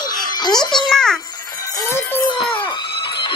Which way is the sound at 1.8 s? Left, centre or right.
Centre.